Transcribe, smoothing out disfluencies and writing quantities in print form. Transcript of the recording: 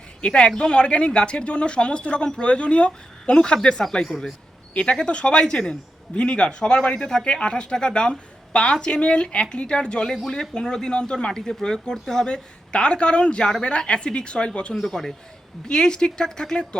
এটা একদম অর্গ্যানিক, গাছের জন্য সমস্ত রকম প্রয়োজনীয় অনুখাদ্যের সাপ্লাই করবে। এটাকে তো সবাই চেনেন, ভিনিগার সবার বাড়িতে থাকে, 28 টাকা দাম। 5 ml 1 litre জলে গুলে 15 দিন অন্তর মাটিতে প্রয়োগ করতে হবে। তার কারণ gerbera acidic soil পছন্দ করে, পিএইচ ঠিকঠাক থাকলে।